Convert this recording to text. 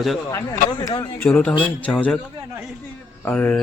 যাক, চলো তাহলে যাওয়া যাক। আর।